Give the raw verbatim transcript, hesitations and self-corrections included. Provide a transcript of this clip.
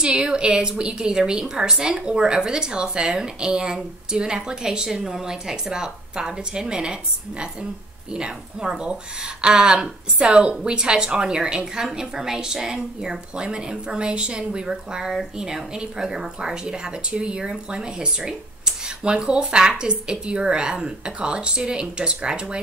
Do is you can either meet in person or over the telephone and do an application. Normally takes about five to ten minutes. Nothing, you know, horrible. Um, so we touch on your income information, your employment information. We require, you know, any program requires you to have a two-year employment history. One cool fact is if you're um, a college student and just graduated